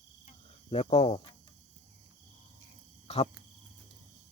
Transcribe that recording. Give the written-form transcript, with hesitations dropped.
แล้วก็ ครับ